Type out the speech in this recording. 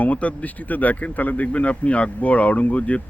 ক্ষমতার দৃষ্টিতে দেখেন তাহলে দেখবেন আপনি আকবর, আওরঙ্গজেব,